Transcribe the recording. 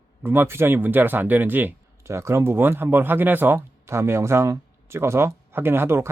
루마퓨전이 문제라서 안 되는지, 자, 그런 부분 한번 확인해서 다음에 영상 찍어서 확인을 하도록.